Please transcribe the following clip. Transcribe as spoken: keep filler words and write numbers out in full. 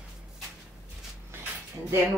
And then